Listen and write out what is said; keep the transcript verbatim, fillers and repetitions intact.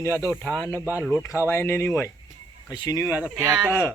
આ તો ઠાન બાર લોટ ખાવાય ને નહીં હોય, કશું નહીં હોય, આ તો ફેંક.